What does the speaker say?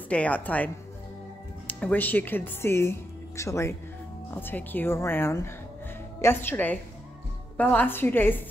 Day outside. I wish you could see. Actually, I'll take you around. Yesterday, the last few days,